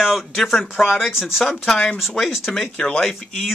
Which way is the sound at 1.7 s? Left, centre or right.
Left.